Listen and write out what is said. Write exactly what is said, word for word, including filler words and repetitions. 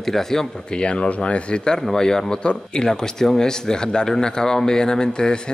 Ventilación, porque ya no los va a necesitar, no va a llevar motor, y la cuestión es darle un acabado medianamente decente.